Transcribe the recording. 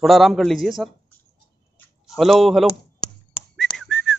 थोड़ा आराम कर लीजिए sir. Hello hello.